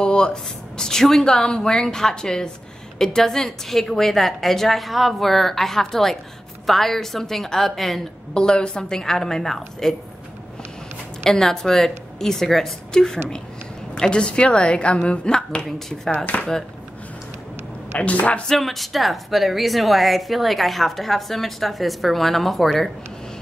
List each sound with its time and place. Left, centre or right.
0.0 s a woman's voice: centre
8.4 s a woman's voice: centre
11.2 s a woman's voice: centre
16.3 s speech: left
17.9 s a woman's voice: left
18.5 s speech: centre